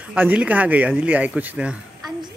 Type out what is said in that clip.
अंजलि कहाँ गई? अंजलि आई कुछ ना। अंजलि।